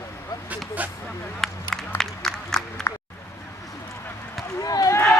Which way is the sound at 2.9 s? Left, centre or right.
Left.